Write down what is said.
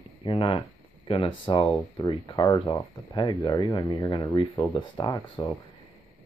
You're not going to sell 3 cars off the pegs, are you? I mean, you're going to refill the stock, so.